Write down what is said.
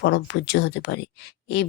পরম পূজ্য হতে পারে। এই।